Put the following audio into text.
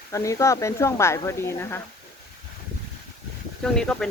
ตอนนี้ก็เป็นช่วงบ่ายพอดีนะคะ ช่วงนี้ก็เป็น